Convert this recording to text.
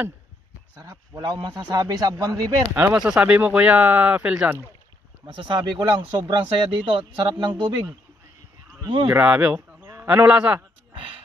Sarap. Wala akong masasabi sa Abuan River. Ano masasabi mo, Kuya Phil dyan? Masasabi ko lang, sobrang saya dito at sarap ng tubig. Grabe oh. Ano lasa?